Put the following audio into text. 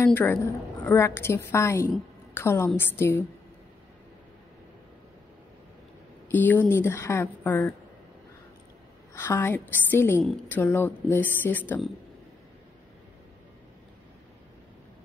100 rectifying column steel. You need to have a high ceiling to load this system.